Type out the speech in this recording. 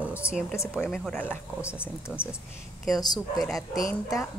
Siempre se puede mejorar las cosas, entonces quedo súper atenta.